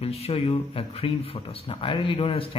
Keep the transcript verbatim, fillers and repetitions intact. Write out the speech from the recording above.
Will show you a green photos. Now I really don't understand.